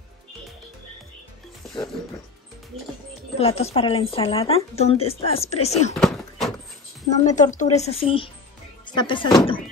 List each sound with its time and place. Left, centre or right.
3.3 s speech: left
5.9 s horse: centre
7.2 s speech: left